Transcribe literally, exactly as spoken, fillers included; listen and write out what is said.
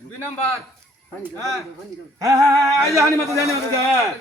দুই নাম্বার। হ্যাঁ হ্যাঁ হ্যাঁ হ্যাঁ, এই যে হানি মাথা, হানি মাথা, হ্যাঁ।